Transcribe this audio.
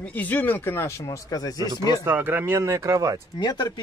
Изюминка наша, можно сказать. Здесь это просто огроменная кровать. 1,50